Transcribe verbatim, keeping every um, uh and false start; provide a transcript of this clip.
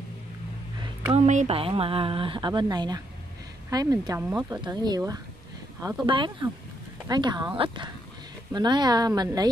Có mấy bạn mà ở bên này nè, thấy mình trồng mướp bao tử nhiều quá, hỏi có bán không, bán cho họ ít. Mình nói mình để.